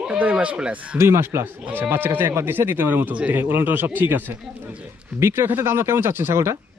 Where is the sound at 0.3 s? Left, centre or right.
Centre.